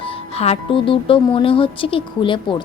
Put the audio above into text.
হাঁটু দুটো মনে হচ্ছে কি খুলে পড়ছে।